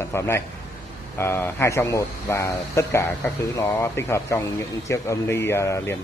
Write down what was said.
Sản phẩm này hai trong một và tất cả các thứ nó tích hợp trong những chiếc âm ly liền.